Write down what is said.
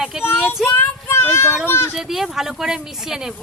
Packet নিয়েছি, ওই গরম দুধে দিয়ে ভালো করে মিশিয়ে নেব।